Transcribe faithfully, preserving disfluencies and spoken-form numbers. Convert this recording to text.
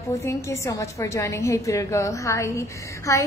Thank you so much for joining. Hey Peter Girl, hi. Hi.